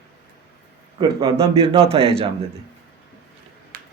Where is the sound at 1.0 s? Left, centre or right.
Centre.